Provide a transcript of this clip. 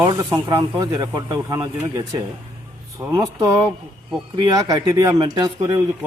সংক্রান্ত যে রেকর্ডটা উঠানোর জন্য গেছে, সমস্ত প্রক্রিয়া ক্রাইটেরিয়া মেনটেন্স করে।